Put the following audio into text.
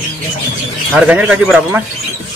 Harganya dikasih berapa, Mas?